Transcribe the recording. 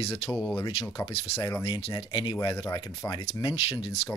At all original copies for sale on the internet anywhere that I can find. It's mentioned in